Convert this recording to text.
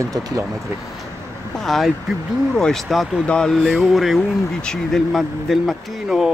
Km. Ma il più duro è stato dalle ore 11 del mattino.